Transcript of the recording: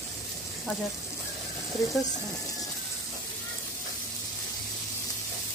A gente frita assim.